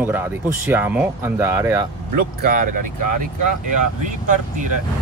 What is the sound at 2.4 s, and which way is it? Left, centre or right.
Speech, right.